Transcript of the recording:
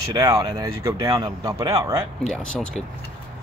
It out, and then as you go down, it'll dump it out, right? Yeah, sounds good.